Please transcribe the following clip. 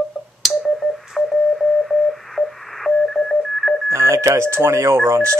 Now that guy's 20 over on